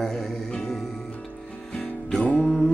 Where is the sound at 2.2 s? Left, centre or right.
Left.